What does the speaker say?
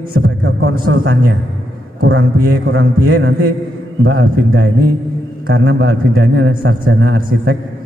Sebagai konsultannya. Kurang piye, kurang piye, nanti Mbak Alvinda ini, karena Mbak Alvinda ini adalah sarjana arsitek.